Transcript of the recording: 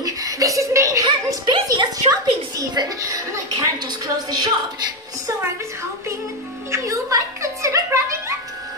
This is Manehattan's busiest shopping season, and I can't just close the shop, so I was hoping you might consider running it.